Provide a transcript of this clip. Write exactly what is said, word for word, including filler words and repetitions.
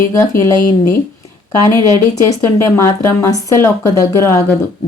Feel అయ్యింది. కానీ ready చేస్తుంటే మాత్రం అస్సలు ఒక్క దగ్గర ఆగదు.